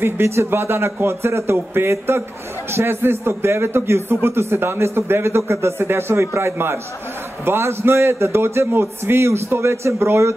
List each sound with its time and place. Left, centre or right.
0.0 s a man's voice: right